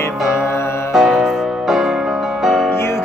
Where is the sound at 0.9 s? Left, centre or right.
Centre.